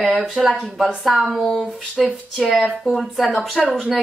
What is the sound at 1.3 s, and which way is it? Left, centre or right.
Speech, centre.